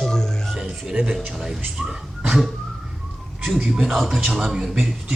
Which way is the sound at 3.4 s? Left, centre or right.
Centre.